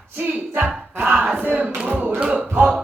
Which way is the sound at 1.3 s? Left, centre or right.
Right.